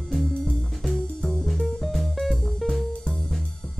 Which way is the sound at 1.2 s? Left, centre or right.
Left.